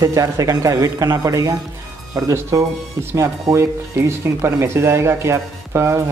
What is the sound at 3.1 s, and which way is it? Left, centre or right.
A man's voice, right.